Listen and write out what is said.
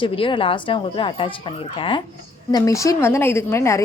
Video நான் லாஸ்ட்டாக உங்களுக்கு அட்டாச் பண்ணியிருக்கேன். இந்த மிஷின் வந்து நான் இதுக்கு முன்னாடி நிறைய.